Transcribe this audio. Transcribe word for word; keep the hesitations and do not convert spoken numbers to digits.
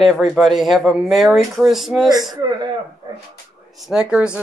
Everybody, have a Merry Christmas. Snickers.